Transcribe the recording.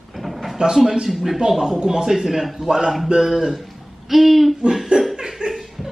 De toute façon, même si vous voulez pas, on va recommencer ASMR. Voilà.